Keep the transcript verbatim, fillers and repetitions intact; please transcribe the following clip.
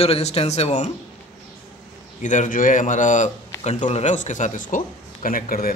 जो रेजिस्टेंस है वो हम इधर जो है हमारा कंट्रोलर है उसके साथ इसको कनेक्ट कर दे रहे हैं।